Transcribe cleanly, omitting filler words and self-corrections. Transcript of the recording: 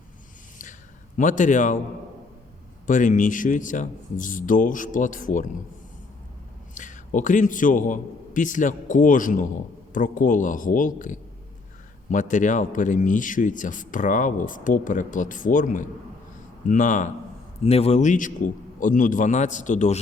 Матеріал переміщується вздовж платформи. Окрім цього, після кожного прокола голки матеріал переміщується вправо впоперек платформи на невеличку 1/12 довжини.